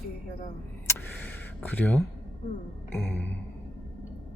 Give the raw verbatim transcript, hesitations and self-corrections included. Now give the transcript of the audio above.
여자. 그래요? 응. 음.